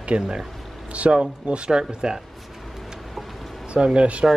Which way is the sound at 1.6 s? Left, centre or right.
Right.